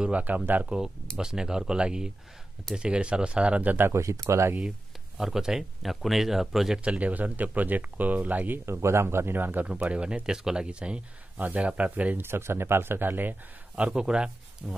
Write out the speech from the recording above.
वा कामदारको बस्ने घरको लागि, त्यसै गरी सर्वसाधारण जनताको हितको लागि, अर्को चाहिँ कुनै प्रोजेक्ट चलिरहेको छ भने त्यो प्रोजेक्टको लागि गोदाम घर निर्माण गर्नु पर्यो भने त्यसको लागि चाहिँ जग्गा प्राप्त गरिन सक्छ नेपाल सरकारले। अर्को कुरा।